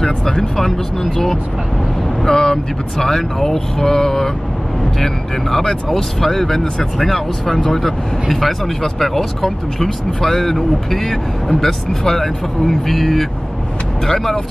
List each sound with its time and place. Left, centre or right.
0.0 s speech: centre